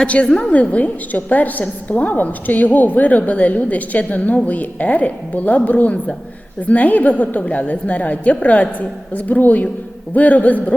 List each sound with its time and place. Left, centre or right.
0.0 s a woman's voice: left